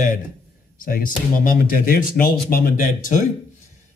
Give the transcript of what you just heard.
Dad. So you can see my mum and dad there. It's Noel's mum and dad too.